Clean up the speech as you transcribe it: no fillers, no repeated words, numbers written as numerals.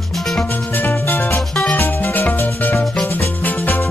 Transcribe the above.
(no speech)